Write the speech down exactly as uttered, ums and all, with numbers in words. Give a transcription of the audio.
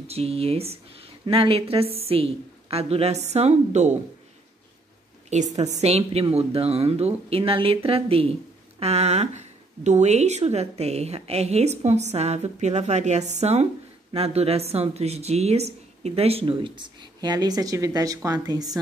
Dias. Na letra C, a duração do está sempre mudando. E na letra D, a do eixo da Terra é responsável pela variação na duração dos dias e das noites. Realize a atividade com atenção.